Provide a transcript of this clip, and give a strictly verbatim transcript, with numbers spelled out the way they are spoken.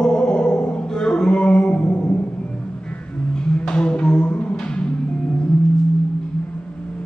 Teu amor.